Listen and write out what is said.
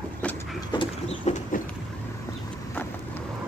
(no speech)